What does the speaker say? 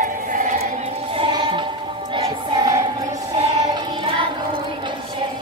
Weselmy się i radujmy się.